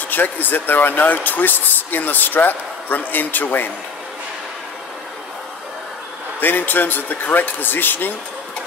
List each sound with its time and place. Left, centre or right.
0.1 s speech: left
6.4 s speech: left